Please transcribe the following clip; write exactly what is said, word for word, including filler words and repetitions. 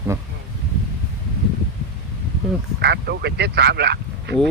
เนาะ สามตัวก็เจ็ดสามละ โอ้